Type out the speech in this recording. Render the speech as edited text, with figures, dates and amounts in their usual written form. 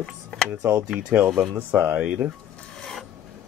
And it's all detailed on the side.